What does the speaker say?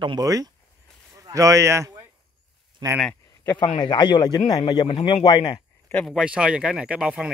Trồng bưởi. Rồi nè nè, cái phân này rải vô là dính này, mà giờ mình không dám quay nè. Cái quay soi cái này, cái bao phân này.